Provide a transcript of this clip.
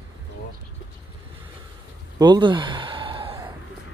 Ооба. Болду.